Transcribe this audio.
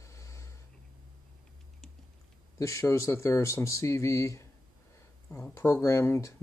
This shows that there are some CV programmed